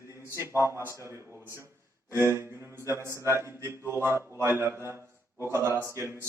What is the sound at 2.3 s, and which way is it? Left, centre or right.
Speech, right.